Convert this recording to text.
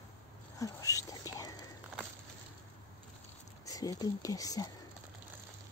Хорошие такие. Светленькие все.